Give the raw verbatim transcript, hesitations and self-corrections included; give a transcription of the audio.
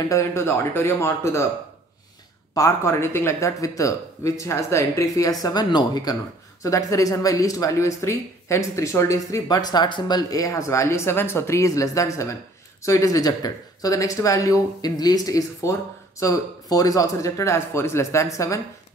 Enter into the auditorium or to the park or anything like that with the, which has the entry fee as seven? No, he cannot. So that's the reason why least value is three, hence threshold is three, but start symbol A has value seven, so three is less than seven. So it is rejected. So the next value in least is four. So four is also rejected as four is less than seven.